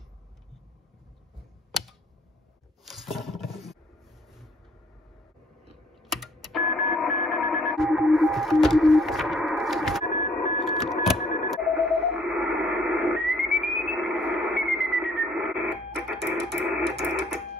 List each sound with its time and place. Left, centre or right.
1.7 s typewriter: centre
2.8 s roaring cats: centre
6.0 s a sound: centre
10.1 s sidetone: left
10.6 s a sound: centre
11.5 s radio: centre